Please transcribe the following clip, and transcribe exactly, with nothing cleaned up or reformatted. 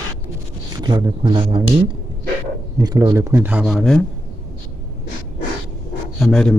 ခလုတ်လေးဖွင့်လိုက်ပါပြီ။ဒီခလုတ်လေးဖွင့်ထားပါတယ်။အမဲဒီ။